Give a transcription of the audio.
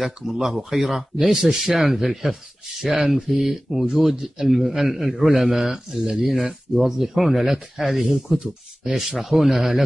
جزاكم الله خيرا. ليس الشأن في الحفظ، الشأن في وجود العلماء الذين يوضحون لك هذه الكتب ويشرحونها لك.